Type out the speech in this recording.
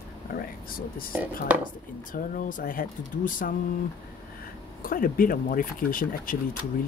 Alright, so this is part of the internals. I had to do quite a bit of modification actually to really